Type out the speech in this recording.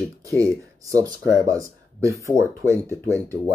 K subscribers before 2021.